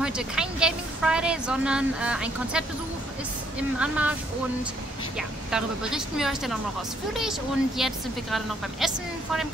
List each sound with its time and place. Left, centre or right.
0.0 s a woman's voice: centre
3.8 s a woman's voice: centre